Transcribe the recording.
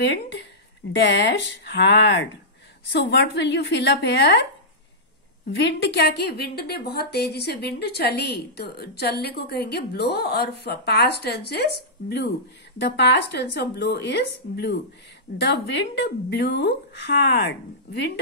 Wind dash hard. So what will you fill up here? Wind क्या की, wind ने बहुत तेजी से विंड चली, तो चलने को कहेंगे ब्लो, और past tense is blew. The past tense of blow is blew. The wind blew hard. Wind.